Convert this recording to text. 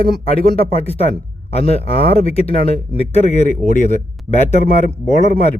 അടികൊണ്ട പാകിസ്ഥാൻ അന്ന് 6 വിക്കറ്റിനാണ് നിക്കർ കയറി ഓടിയത്. ബാറ്റർമാരും ബോളർമാരും.